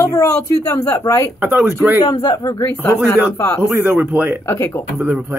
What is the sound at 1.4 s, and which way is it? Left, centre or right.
Speech, right.